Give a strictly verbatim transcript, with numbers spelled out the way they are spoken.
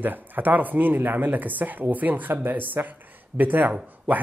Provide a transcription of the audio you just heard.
ده. هتعرف مين اللي عمل لك السحر وفين خبأ السحر بتاعه.